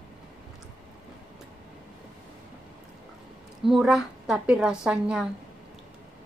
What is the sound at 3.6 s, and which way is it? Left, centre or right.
A woman's voice, centre.